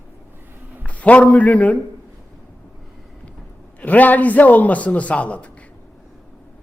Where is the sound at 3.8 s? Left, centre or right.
Left.